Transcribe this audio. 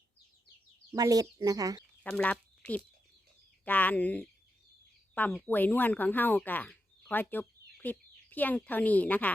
เมล็ดนะคะสำหรับคลิป การ ปั๊มกล้วยนวลของเฮากะขอจบคลิปเพียงเท่านี้นะคะ